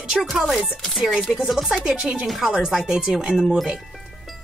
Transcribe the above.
True Colors series because it looks like they're changing colors like they do in the movie.